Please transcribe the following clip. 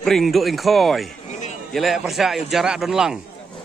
Pring Dohlyngkhoi. Ïaleh pyrshah ïa u Jara Donlang.